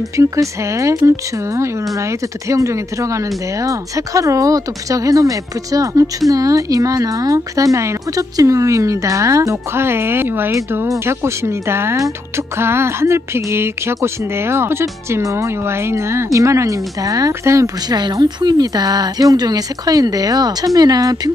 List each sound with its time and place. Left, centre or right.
0.2 s speech: right
17.3 s speech: right
17.8 s speech: right